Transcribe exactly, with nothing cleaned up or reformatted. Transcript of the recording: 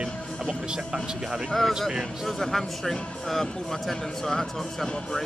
And what kind of setbacks have you had Uh, it was a, experienced? It was a hamstring, uh, pulled my tendon, so I had to obviously have an operation.